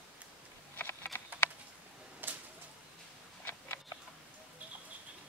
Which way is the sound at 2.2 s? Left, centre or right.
Right.